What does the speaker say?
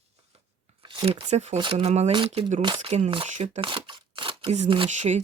Як це фото на маленькі друзки нищу, так і знищується.